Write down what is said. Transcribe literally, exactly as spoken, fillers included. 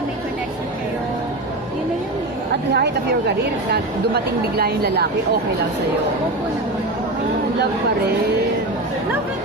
May connection kayo. Yun na yun eh. At the height of your career, na dumating bigla yung lalaki, okay lang sa'yo. Opo naman. Love pa rin. Love.